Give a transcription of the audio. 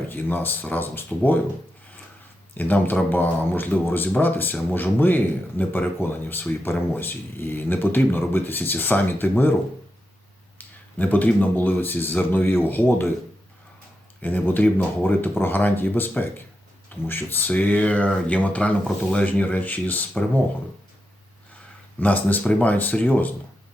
І нас разом з тобою. І нам треба, можливо, розібратися, може, ми не переконані в своїй перемозі, і не потрібно робити всі ці саміти миру, не потрібно були оці зернові угоди, і не потрібно говорити про гарантії безпеки, тому що це діаметрально протилежні речі з перемогою. Нас не сприймають серйозно.